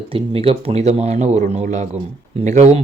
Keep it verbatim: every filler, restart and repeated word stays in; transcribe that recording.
மிக புனிதமான ஒரு நூலாகும். மிகவும்.